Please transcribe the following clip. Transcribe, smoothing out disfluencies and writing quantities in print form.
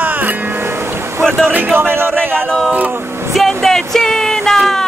Puerto Rico me lo regaló. 100 de China.